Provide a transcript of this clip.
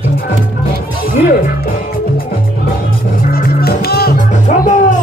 Yeah. Come on!